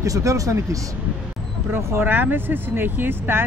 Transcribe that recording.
Και στο τέλος θα νικήσει. Προχωράμε σε συνεχή στάση.